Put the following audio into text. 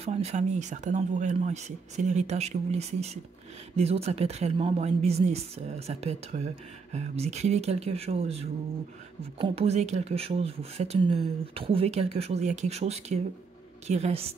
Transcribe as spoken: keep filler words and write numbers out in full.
Une famille, certains d'entre vous réellement ici. C'est l'héritage que vous laissez ici. Les autres, ça peut être réellement bon, une business. Euh, ça peut être, euh, vous écrivez quelque chose, vous, vous composez quelque chose, vous faites une, vous trouvez quelque chose. Il y a quelque chose qui, qui reste.